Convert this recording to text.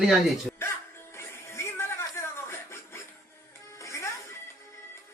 ഞാൻ ജയിച്ചു.